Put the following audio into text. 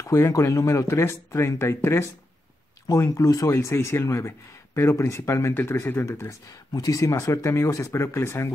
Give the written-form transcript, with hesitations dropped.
Jueguen con el número 3, 33 o incluso el 6 y el 9, pero principalmente el 3 y el 33. Muchísima suerte, amigos, espero que les hayan gustado.